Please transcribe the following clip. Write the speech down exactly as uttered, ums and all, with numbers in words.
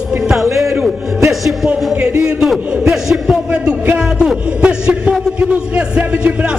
Hospitaleiro, deste povo querido, deste povo educado, deste povo que nos recebe de braços.